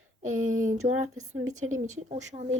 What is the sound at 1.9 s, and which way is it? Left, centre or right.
Speech, right.